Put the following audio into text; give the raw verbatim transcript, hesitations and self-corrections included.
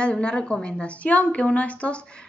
De una recomendación que uno de estos